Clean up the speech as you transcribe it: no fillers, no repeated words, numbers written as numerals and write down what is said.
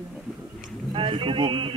C'est Kobo.